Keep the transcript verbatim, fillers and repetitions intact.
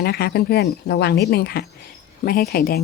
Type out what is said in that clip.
นะคะ เพื่อนๆระวังนิดนึงค่ะ ไม่ให้ไข่แดง